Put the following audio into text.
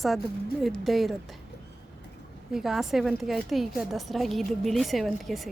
ಅದು ಇದ್ದೇ ಇರುತ್ತೆ. ಈಗ ಆ ಸೇವಂತಿಗೆ ಆಯಿತು, ಈಗ ದಸರಾಗೆ ಇದು ಬಿಳಿ ಸೇವಂತಿಗೆ.